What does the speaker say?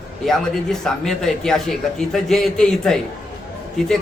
यामध्ये जी साम्यता आहे ती अशी आहे का तिथं जे आहे ते इथं आहे. तिथे.